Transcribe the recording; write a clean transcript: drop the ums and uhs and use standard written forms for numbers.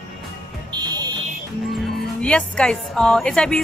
Yes guys, HIV.